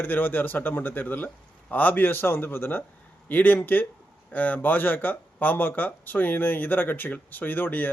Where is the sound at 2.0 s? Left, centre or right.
Left.